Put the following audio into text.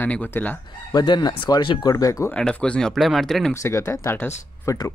ನನಗೆ ಗೊತ್ತಿಲ್ಲ. But then scholarship ಕೊಡಬೇಕು. And of course ನೀವು ಅಪ್ಲೈ ಮಾಡ್ತೀರಾ, ನಿಮ್ಗೆ ಸಿಗುತ್ತೆ. That is for true.